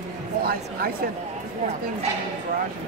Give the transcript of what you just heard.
Well, I said, poor things in the garage.